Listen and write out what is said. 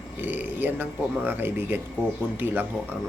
Eh, yan lang po, mga kaibigan, kukunti lang ho ang